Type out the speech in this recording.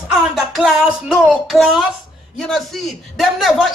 Underclass, no class. You know see, them never.